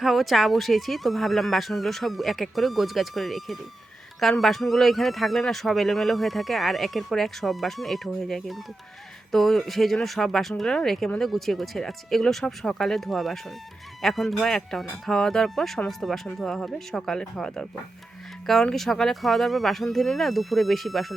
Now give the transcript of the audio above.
খাবো, চা বসিয়েছি, তো ভাবলাম বাসনগুলো সব এক এক করে গোছগাছ করে রেখে দিই, কারণ বাসনগুলো এখানে থাকলে না সব এলোমেলো হয়ে থাকে, আর একের পর এক সব বাসন এঁঠো হয়ে যায় কিন্তু। তো সেই জন্য সব বাসনগুলো রেখে মধ্যে গুছিয়ে গুছিয়ে রাখছি। এগুলো সব সকালে ধোয়া বাসন, এখন ধোয়া একটাও না। খাওয়া দাওয়ার পর সমস্ত বাসন ধোয়া হবে সকালে খাওয়া দাওয়ার পর, কারণ কি সকালে খাওয়া দাওয়ার পর বাসন ধুলে না দুপুরে বেশি বাসন।